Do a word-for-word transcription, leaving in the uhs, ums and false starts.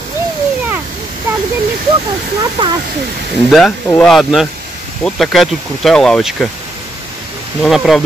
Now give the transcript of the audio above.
Меня так далеко, как с Наташей. Да? Ладно. Вот такая тут крутая лавочка. Но она, правда,